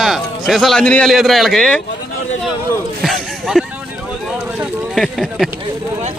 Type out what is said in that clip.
సీసాలు అంజనీయాలు ఎదురా వీళ్ళకి.